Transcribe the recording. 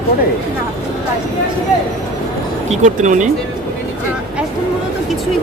করে? না, কোনো কাজ নেই। কি করতেন উনি? এখন মূলত কিছুই।